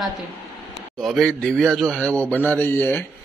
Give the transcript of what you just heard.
बनाती हूँ। तो अभी दिव्या जो है वो बना रही है।